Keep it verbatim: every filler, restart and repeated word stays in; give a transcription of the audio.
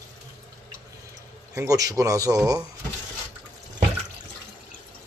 헹궈 주고 나서.